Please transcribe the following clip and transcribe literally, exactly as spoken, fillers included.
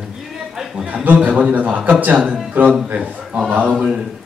뭐 단돈 백 원이라도 아깝지 않은 그런 네. 어, 마음을.